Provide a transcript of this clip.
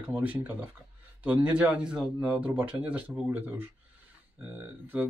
Taka malusieńka dawka. To nie działa nic na odrobaczenie, zresztą w ogóle to już. To